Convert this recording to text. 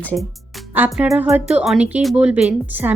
আপনারা হয়তো অনেকেই বলবেন।